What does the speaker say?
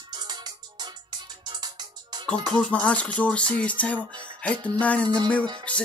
Can't close my eyes cause all I see is terror. Hate the man in the mirror.